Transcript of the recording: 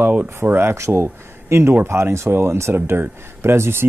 Out for actual indoor potting soil instead of dirt. But as you see,